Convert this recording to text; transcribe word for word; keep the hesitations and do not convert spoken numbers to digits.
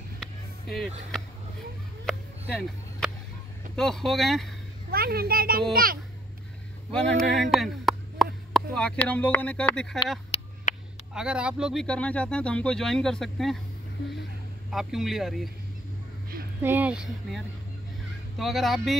eight, ten. तो हो गए One hundred and ten. One hundred and ten. तो आखिर हम लोगों ने कर दिखाया। अगर आप लोग भी करना चाहते हैं तो हमको ज्वाइन कर सकते हैं। आपकी उंगली आ रही है? नहीं आ रही। नहीं आ रही। तो अगर आप भी।